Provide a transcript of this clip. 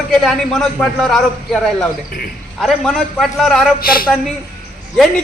केले आणि मनोज पाटलावर आरोप करायला लावले. अरे, मनोज पाटलावर आरोप करताना यांनी.